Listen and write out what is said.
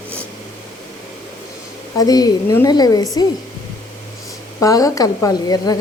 అది నూనెలో వేసి బాగా కలపాలి ఎర్రగా.